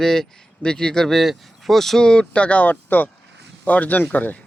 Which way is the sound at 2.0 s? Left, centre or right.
Left.